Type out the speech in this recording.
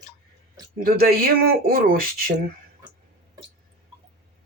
Додаємо у розчин.